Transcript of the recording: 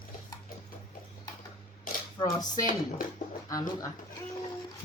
Frozen อ่ะลูกอ่ะ